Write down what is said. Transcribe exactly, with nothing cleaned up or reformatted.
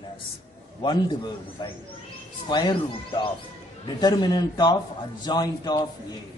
Minus one divided by square root of determinant of adjoint of A.